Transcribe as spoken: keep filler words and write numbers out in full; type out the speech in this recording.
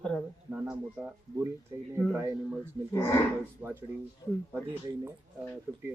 બરાબર નાના મોટા બુલ થઈને, dry animals, milking animals, વાછડી, હમ. બધી થઈને ફિફ્ટી.